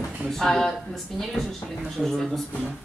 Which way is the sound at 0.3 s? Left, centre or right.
Centre.